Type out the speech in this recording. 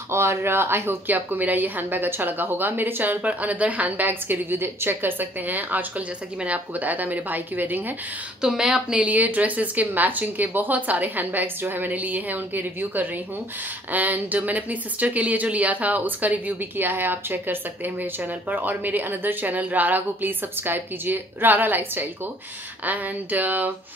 और I hope कि आपको मेरा ये हैंडबैग अच्छा लगा होगा। मेरे चैनल पर अनदर हैंडबैग्स के रिव्यू चेक कर सकते हैं। आजकल जैसा कि मैंने आपको बताया था मेरे भाई की वेडिंग है, तो मैं अपने लिए ड्रेसेस के मैचिंग के बहुत सारे हैंडबैग्स जो है मैंने लिए हैं, उनके रिव्यू कर रही हूँ। एंड मैंने अपनी सिस्टर के लिए जो लिया था उसका रिव्यू भी किया है, आप चेक कर सकते हैं मेरे चैनल पर। और मेरे अनदर चैनल रारा को प्लीज़ सब्सक्राइब कीजिए, रारा लाइफस्टाइल को। एंड।